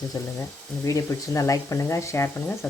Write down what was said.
சொல்லுங்கள். இந்த வீடியோ பிடிச்சிருந்தால் லைக் பண்ணுங்கள், ஷேர் பண்ணுங்கள்.